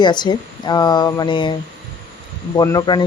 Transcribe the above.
আছে, মানে বন্যপ্রাণী।